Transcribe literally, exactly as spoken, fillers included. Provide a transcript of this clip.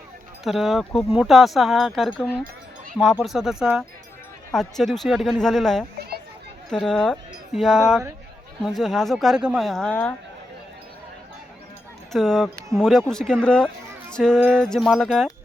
तर खूप मोठा असा हा कार्यक्रम महाप्रसादाचा आजच्या दिवशी या ठिकाणी झालेला आहे. तर या म्हणजे हा जो कार्यक्रम आहे हा तर मोर्या कृषी केंद्रचे जे मालक आहे.